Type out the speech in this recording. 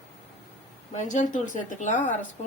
மஞ்சள் தூள் சேர்த்துக்கலாம், அரை ஸ்பூன்.